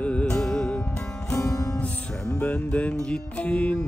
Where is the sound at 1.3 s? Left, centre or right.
Left.